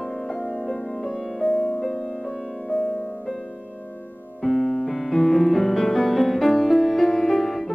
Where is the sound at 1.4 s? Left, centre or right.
Centre.